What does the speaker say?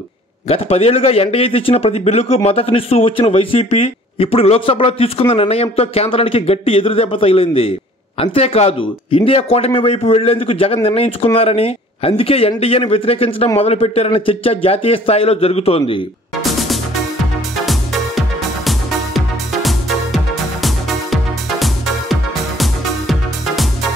గత 10 ఏళ్లుగా ఎన్డీఏ తెచ్చిన ప్రతి బిల్లుకు మద్దతునిస్తూ వచ్చిన వైసీపీ ఇప్పుడు లోక్సభలో తీసుకున్న నిర్ణయంతో కేంద్రానికి గట్టి ఎదురుదెబ్బ తగిలింది. అంతేకాదు, ఇండియా కూటమి వైపు వెళ్లేందుకు జగన్ నిర్ణయించుకున్నారని, అందుకే ఎన్డీఏను వ్యతిరేకించడం మొదలుపెట్టారన్న చర్చ జాతీయ స్థాయిలో జరుగుతోంది.